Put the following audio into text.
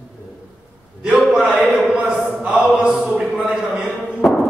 Deu para ele algumas aulas sobre planejamento.